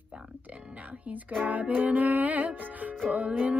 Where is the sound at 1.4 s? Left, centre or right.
Right.